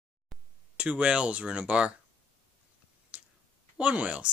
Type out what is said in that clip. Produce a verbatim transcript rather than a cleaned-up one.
Two whales were in a bar. One whale.